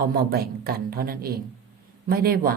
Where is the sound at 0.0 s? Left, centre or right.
Right.